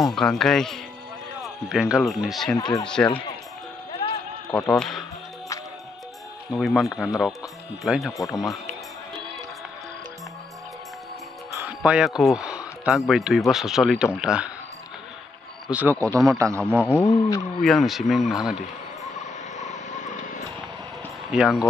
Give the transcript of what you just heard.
Hwnkha hwnkhe Bangalore ni Central Jail kotor nugui mankha norok belai no kotorma. Payakho tak bai 2 bosor choli tongo ta. Bwswk kotorma tangkha mo o yang ni simi nahana di. Yango.